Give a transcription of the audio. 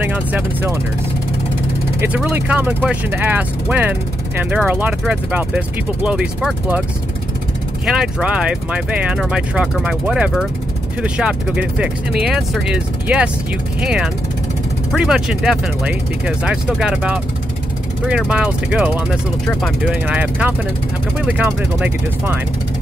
On 7 cylinders. It's a really common question to ask when, and there are a lot of threads about this, people blow these spark plugs. Can I drive my van or my truck or my whatever to the shop to go get it fixed? And the answer is yes, you can, pretty much indefinitely, because I've still got about 300 miles to go on this little trip I'm doing, and I'm completely confident it'll make it just fine.